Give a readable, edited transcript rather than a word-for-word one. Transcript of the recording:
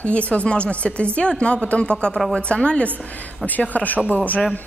Есть возможность это сделать, но потом, пока проводится анализ, вообще хорошо бы уже